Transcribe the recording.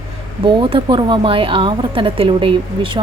ബോധപൂർവമായ ആവർത്തനത്തിലൂടെയും.